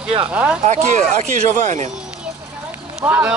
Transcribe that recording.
Aqui, aqui, Giovanni.